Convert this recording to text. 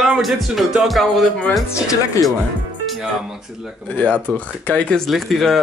Dit is een hotelkamer op dit moment. Zit je lekker, jongen? Ja man, ik zit lekker, man. Ja toch. Kijk eens, ligt hier.